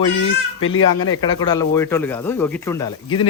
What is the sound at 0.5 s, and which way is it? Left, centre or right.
Speech, left.